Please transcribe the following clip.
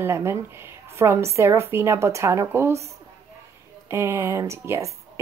Lemon from Seraphina Botanicals. And yes,